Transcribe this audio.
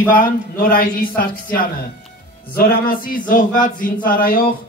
Իվան Նորայրի Սարգսյանը, զորամասի զոհված զինծառայող։